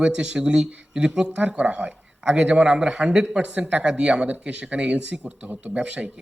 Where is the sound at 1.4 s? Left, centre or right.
Right.